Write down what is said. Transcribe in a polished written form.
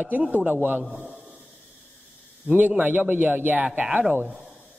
Chứng Tu Đà Quần, nhưng mà do bây giờ già cả rồi.